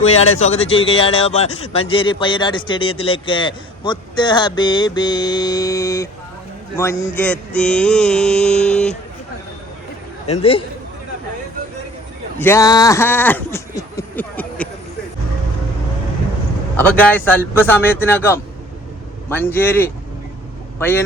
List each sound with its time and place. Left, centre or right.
0.2 s speech: centre
7.2 s a sound: centre
10.2 s speech: centre
12.4 s speech: centre
16.7 s a sound: centre
20.7 s speech: centre